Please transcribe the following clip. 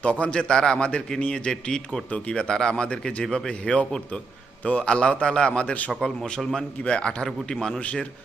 তখন যে তারা আমাদেরকে নিয়ে যে ট্রিট করতো কিংবা তারা আমাদেরকে যেভাবে হেয় করতো, তো আল্লাহ তাআলা আমাদের সকল মুসলমান কিংবা 18 কোটি মানুষের।